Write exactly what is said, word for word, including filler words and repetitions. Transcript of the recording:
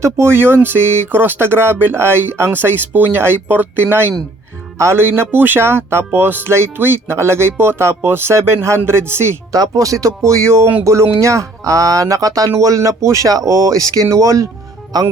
Ito po yun, si Crosta Gravel ay ang size po niya ay forty-nine. Alloy na po siya, tapos lightweight, nakalagay po, tapos seven hundred C. Tapos ito po yung gulong niya, ah, naka-tan wall na po siya o skin wall. Ang